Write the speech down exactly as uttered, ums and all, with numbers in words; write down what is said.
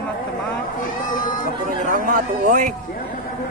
Mati. Aku nyerang mah tuh euy.